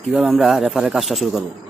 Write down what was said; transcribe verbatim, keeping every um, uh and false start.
কীভাবে আমরা রেফারের কাজটা শুরু করব।